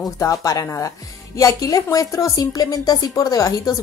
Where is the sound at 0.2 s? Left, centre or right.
Left.